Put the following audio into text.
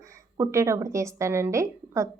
కుట్టేటప్పుడు తీస్తానండి.